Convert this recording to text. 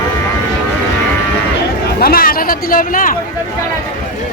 মামা, 8,000 দিলে হবে না?